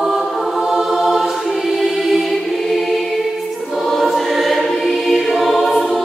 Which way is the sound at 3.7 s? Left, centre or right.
Centre.